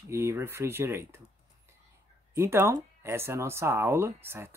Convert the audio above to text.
E refrigerator. Então, essa é a nossa aula, certo?